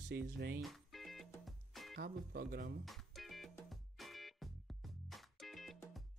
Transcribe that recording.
Vocês vêm, abre o programa.